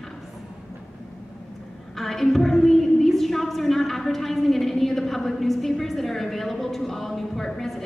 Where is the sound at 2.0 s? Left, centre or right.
Centre.